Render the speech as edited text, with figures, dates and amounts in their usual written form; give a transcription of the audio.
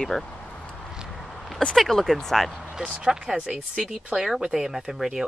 Let's take a look inside. This truck has a CD player with AM/FM radio.